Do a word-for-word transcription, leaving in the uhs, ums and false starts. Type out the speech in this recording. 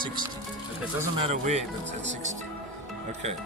sixty. Okay, it doesn't matter where, but it's at sixty. Okay.